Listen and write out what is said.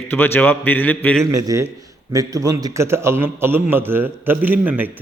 Mektuba cevap verilip verilmediği, mektubun dikkate alınıp alınmadığı da bilinmemektedir.